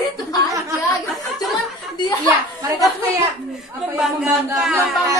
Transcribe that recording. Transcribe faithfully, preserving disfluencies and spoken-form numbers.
Itu aja gitu. Cuman dia Iya, mereka tuh kayak apa ya, membanggakan.